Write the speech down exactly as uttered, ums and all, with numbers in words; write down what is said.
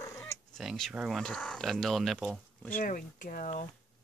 thing. She probably wants a, a little nipple. There we go.